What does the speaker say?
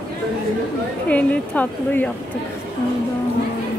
Peynir tatlı yaptık. Buradan.